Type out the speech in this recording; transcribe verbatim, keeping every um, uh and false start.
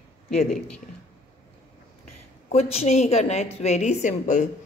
ये देखिए, कुछ नहीं करना है, it's very simple.